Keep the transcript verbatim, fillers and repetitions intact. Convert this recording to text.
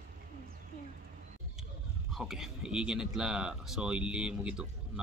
Okay, ಈಗೇನೈತಲ್ಲ, so ಇಲ್ಲಿ ಮುಗೀತು.